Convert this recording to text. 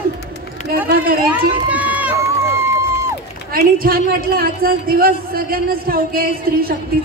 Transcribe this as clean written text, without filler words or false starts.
गरबा करायची आणि छान वाटलं. आजचा दिवस सगळ्यांनाच ठाऊक आहे, स्त्री शक्ती.